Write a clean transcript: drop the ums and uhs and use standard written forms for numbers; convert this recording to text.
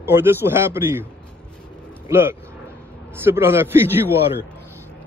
Or this will happen to you. Look, sipping on that Fiji water.